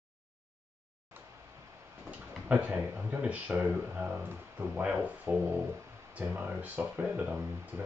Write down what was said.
Okay, I'm going to show the Whalefall demo software that I'm developing.